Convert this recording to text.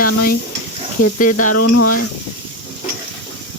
জানোই খেতে দারুণ হয়।